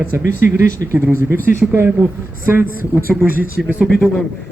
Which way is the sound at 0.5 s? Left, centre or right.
Right.